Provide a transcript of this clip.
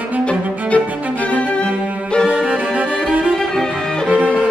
(no speech)